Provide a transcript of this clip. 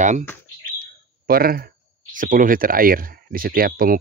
Per 10 liter air di setiap.